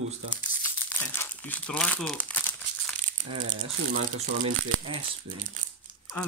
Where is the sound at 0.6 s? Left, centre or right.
Centre.